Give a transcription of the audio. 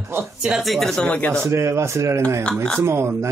もうちらついてると思うけど。忘れられないよ。もういつも。